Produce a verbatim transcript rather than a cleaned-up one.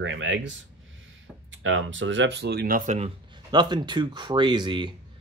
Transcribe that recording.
Eggs. Um, so there's absolutely nothing, nothing too crazy.